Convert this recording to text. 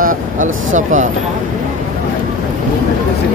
Al-Safa.